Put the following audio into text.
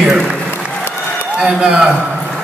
Here. And